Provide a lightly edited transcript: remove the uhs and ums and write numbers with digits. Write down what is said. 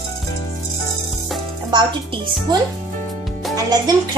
About a teaspoon, and let them